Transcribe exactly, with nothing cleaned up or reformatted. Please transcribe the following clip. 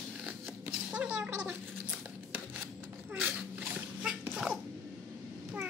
Giấy bằng keo có vẻ đẹp nè. Wow. Wow.